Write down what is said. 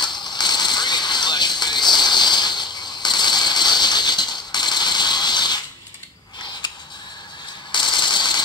Bring it, flesh face.